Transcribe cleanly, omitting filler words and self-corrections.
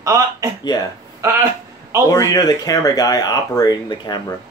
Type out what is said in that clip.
Yeah. Or, you know, the camera guy operating the camera.